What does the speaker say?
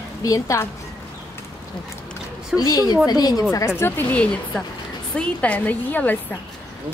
Бента. Ленится, ленится, растет и ленится. Сытая, наелась.